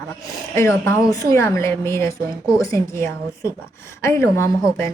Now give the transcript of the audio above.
ပါ။အဲ့တော့ဘာကိုစုရမလဲမေးတယ်ဆိုရင်ကိုယ်အဆင်ပြေအောင်စုပါ။အဲ့လိုမှမဟုတ်ပဲ။